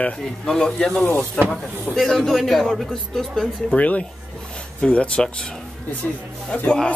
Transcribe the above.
Sí, ya no los trabajan porque sale They don't do muy caro. Anymore because it's too expensive. Really? Ooh, that sucks. Sí. ¿Cómo?